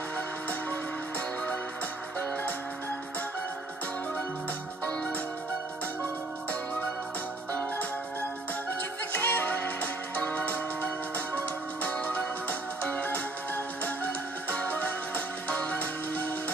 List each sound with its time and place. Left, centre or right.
9.1 s music: left